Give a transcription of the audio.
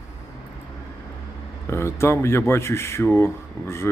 Там я бачу, що вже.